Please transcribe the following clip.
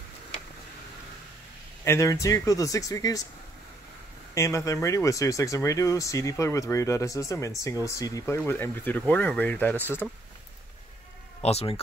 And their interior includes the 6 speakers, AM/FM radio with Sirius XM radio, CD player with radio data system, and single CD player with MP3 recorder and radio data system. Also